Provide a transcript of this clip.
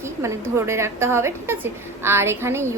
মানে ধরে রাখতে হবে, ঠিক আছে। আর এখানে।